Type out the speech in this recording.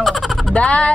Dad.